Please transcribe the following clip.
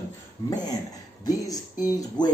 Man, this is where.